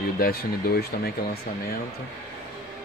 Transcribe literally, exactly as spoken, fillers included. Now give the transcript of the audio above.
E o Destiny dois também, que é lançamento.